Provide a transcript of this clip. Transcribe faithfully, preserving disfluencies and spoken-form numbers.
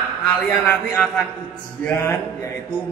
Kalian nanti akan ujian, yaitu.